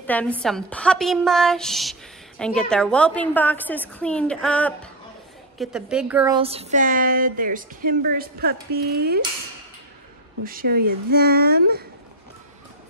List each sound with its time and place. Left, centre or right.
0.0 s a woman's voice: centre; by 9.2 s right
10.4 s a woman's voice: right